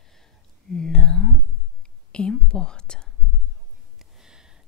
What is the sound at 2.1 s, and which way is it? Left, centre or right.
Speech, centre.